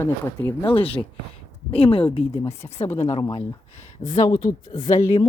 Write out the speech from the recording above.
Не потрібно. Лежи. І ми обійдемося, все буде нормально. За отут заллємо.